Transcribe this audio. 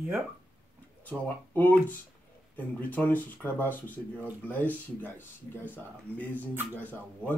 Yep. To our old and returning subscribers, we say God bless you guys. You guys are amazing. You guys are wonderful.